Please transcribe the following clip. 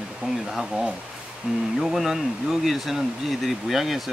공유도 하고, 요거는 여기에서는 저희들이 부양에서.